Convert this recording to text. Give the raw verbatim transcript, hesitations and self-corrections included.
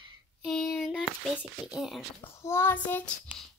And that's basically it in our closet.